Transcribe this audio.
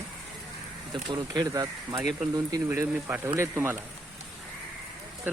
इथं पोरं खेळतात. मागे पण 2-3 व्हिडिओ मी पाठवलेत तुम्हाला. तर.